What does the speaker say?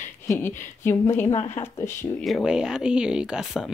You may not have to shoot your way out of here. You got something.